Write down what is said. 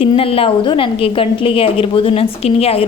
ತಿನ್ನಲ್ಲ ಹೌದು, ನನಗೆ ಗಂಟ್ಲಿಗೆ ಆಗಿರ್ಬೋದು, ನನ್ನ ಸ್ಕಿನ್ಗೆ ಆಗಿರ್ಬೋದು.